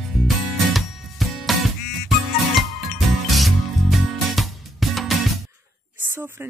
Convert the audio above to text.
So friends.